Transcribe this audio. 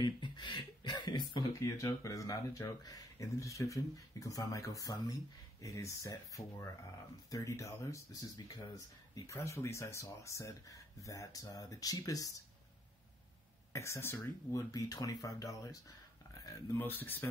It's low-key a joke, but it's not a joke. In the description, you can find my GoFundMe. It is set for $30. This is because the press release I saw said that the cheapest accessory would be $25. The most expensive.